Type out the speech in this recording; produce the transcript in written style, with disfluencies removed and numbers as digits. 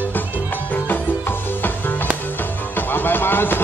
Bye Mas.